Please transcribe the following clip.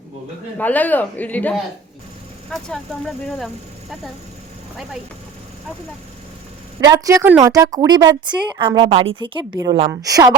ভালো লাগলো ইডলিটা। আচ্ছা, তো আমরা বেরোলাম, tata, bye bye. রাত্রি এখন 9:20 বাজছে, আমরা বাড়ি থেকে বেরোলাম। সবাই।